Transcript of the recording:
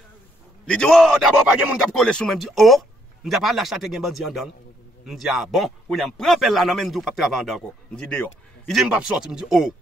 Li di, o, dabò pa gen moun k ap kole sou mwen. M di, o! M di, apa lach la te gen bandi andan l? M di, a bon. Kounye a m pran pèl la nan men l, m di, ou p ap travay andan ankò. M di, deyò. Li di, m p ap sòti. M di, o!